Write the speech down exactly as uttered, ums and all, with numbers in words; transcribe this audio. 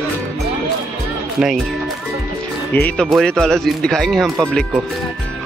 नहीं, यही तो बोरियत वाला सीन दिखाएंगे हम पब्लिक को।